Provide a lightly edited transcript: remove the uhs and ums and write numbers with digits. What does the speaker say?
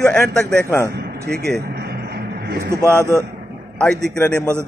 اینڈ تک دیکھݨا، ٹھیک ہے۔ اس توں بعد اڄ دی کرنے مزیدار۔